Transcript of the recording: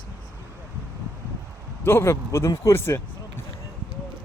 Добре, будемо в курсі.